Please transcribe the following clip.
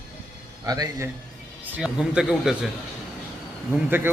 আর এই যে ঘুম থেকে উঠেছে, ঘুম থেকে।